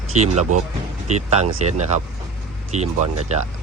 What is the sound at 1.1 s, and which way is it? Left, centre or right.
Speech, centre.